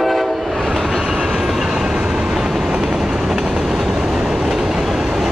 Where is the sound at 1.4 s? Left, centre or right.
Centre.